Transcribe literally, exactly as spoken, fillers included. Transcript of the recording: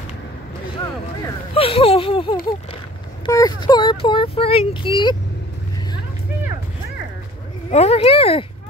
Oh, where? Oh, poor, poor, poor Frankie. I don't see him. Where? Over here.